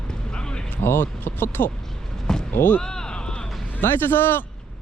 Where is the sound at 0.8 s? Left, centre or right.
Left.